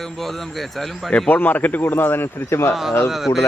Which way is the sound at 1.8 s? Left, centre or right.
Left.